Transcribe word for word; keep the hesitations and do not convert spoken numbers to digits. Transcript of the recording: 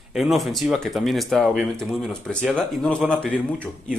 En una ofensiva que también está obviamente muy menospreciada y no nos van a pedir mucho. Y